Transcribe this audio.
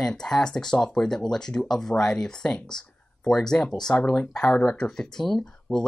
Fantastic software that will let you do a variety of things. For example, CyberLink PowerDirector 15 will